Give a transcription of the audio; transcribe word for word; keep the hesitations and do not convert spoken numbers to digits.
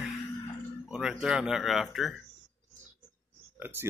One right there on that rafter. That's the